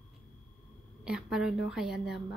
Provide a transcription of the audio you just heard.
একবার অইলেও খাইয়া দেখবা।